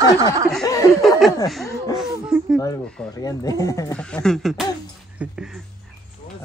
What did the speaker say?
Salgo corriendo.